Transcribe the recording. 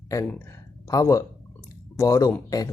and power, volume and